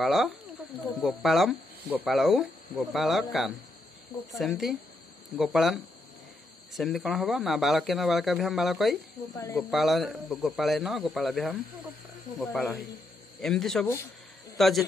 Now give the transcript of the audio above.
ଗୋପାଳ, ଗୋପାଳମ, ଗୋପାଳଉ, ଗୋପାଳକାନ। ସେମିତି ଗୋପାଳାନ। ସେମିତି କ'ଣ ହବ ନା ବାଳକେନ ବାଳକାଭ୍ୟାମ ବାଳକೈ, ଗୋପାଳ ଗୋପାଳେନ ଗୋପାଳାଭ୍ୟାମ ଗୋପାଳ, ଏମିତି ସବୁ। ତ।